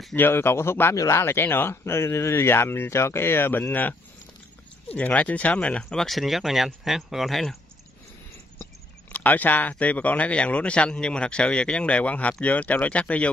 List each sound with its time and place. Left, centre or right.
0.1 s speech: left
4.9 s speech: left
5.9 s speech: centre
9.1 s speech: left